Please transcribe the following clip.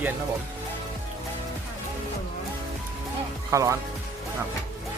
เย็นครับผม ข้าวร้อน ครับ